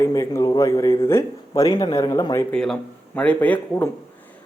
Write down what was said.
மேகங்கள் உருவாகி வருகிறது. வருகின்ற நேரங்களில் மழை பெய்யலாம், மழை பெய்யக்கூடும்.